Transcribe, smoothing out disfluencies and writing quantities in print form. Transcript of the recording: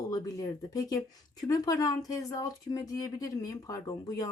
Olabilirdi. Peki küme parantezle alt küme diyebilir miyim? Pardon, bu